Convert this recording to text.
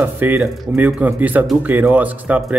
Feira, o meio-campista Du Queiroz, que está